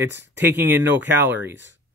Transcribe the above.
It's taking in no calories.